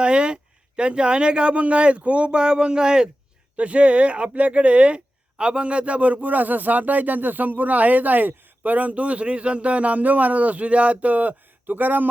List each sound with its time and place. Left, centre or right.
0.0 s a sound: right
0.8 s speech: right
1.5 s speech: right
3.6 s speech: right
11.1 s speech: right